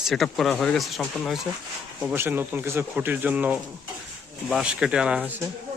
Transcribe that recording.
Set up করা হয়ে গেছে, সম্পন্ন হয়েছে। অবশ্যই নতুন কিছু খুঁটির জন্য বাঁশ কেটে আনা হয়েছে।